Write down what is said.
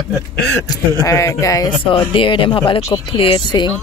Alright guys, so there them have a little play thing.